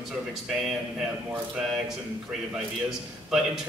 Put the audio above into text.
Sort of expand and have more effects and creative ideas. But in